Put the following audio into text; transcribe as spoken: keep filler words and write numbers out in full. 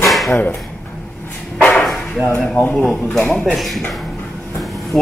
Evet. Yani hamur olduğu zaman beş kilo.